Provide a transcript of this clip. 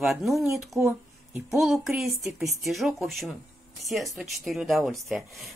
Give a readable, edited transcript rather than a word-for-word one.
В одну нитку, и полукрестик, и стежок, в общем, все 104 удовольствия.